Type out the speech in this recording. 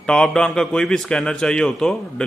Top down का कोई भी स्कैनर चाहिए हो तो।